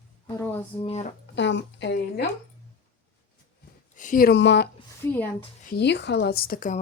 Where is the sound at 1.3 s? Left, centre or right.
Left.